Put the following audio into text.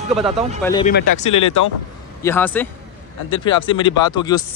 आपको बताता हूँ, पहले अभी मैं टैक्सी ले लेता हूँ यहाँ से, अंदर फिर आपसे मेरी बात होगी उस।